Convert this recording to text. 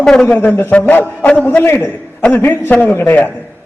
போடுகிறது என்று சொன்னால் அது முதலீடு, அது வீண் செலவு கிடையாது.